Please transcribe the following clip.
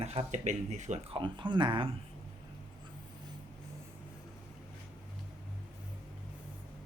นะครับ จะเป็นในส่วนของห้องน้ำ